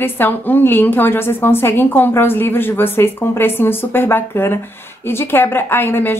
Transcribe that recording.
Descrição um link onde vocês conseguem comprar os livros de vocês com um precinho super bacana e de quebra ainda me